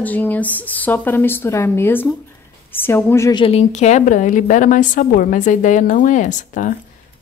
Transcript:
Só para misturar mesmo. Se algum gergelim quebra, ele libera mais sabor, mas a ideia não é essa, tá?